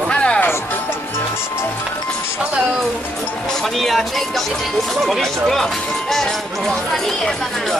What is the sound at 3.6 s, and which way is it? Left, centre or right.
Speech, centre.